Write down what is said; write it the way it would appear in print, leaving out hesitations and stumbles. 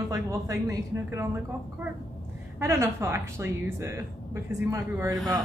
Like a little thing that you can hook it on the golf cart. I don't know if he'll actually use it because he might be worried about.